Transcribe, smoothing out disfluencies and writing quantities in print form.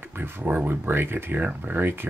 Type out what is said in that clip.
before we break it here. Very careful.